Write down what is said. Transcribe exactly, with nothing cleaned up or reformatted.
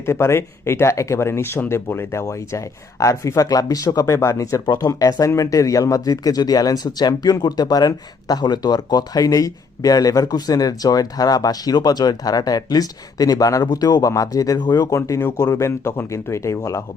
পারে, এটা একেবারে নিঃসন্দেহে বলে দেওয়াই যায়। আর ফিফা ক্লাব বিশ্বকাপে বা নিচের প্রথম অ্যাসাইনমেন্টে রিয়াল মাদ্রিদকে যদি অ্যালোনসো চ্যাম্পিয়ন করতে পারেন, তাহলে তো আর কথাই নেই। বেয়ার লেভারকুসেনের জয়ের ধারা বা শিরোপা জয়ের ধারাটা অ্যাটলিস্ট তিনি বার্নাবুতেও বা মাদ্রিদের হয়েও কন্টিনিউ করবেন, তখন কিন্তু এটাই বলা হবে।